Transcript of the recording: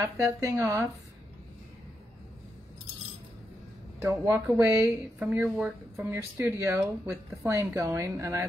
Tap that thing off. Don't walk away from your work, from your studio with the flame going. And I